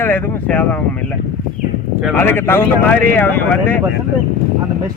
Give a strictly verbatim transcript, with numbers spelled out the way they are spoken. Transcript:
எதுவும் சேதமும் இல்லை. அதுக்கு தகுந்த மாதிரி அவங்க வந்து அந்த மெஷ்.